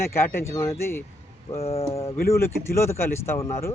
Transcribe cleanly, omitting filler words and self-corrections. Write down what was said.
కేటాయించడం అనేది విలువలకి తిలోదకాలు ఇస్తూ ఉన్నారు.